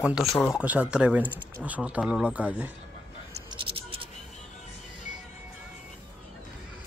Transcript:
Cuantos son los que se atreven a soltarlo a la calle.